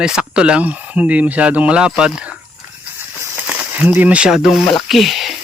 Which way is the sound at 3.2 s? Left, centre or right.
Centre.